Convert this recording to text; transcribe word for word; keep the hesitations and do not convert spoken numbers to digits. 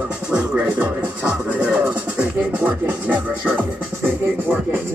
Little gray building, top of the hill. Thinking, working, never shirking. Thinking, working.